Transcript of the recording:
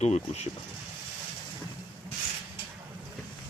Готовий кущик.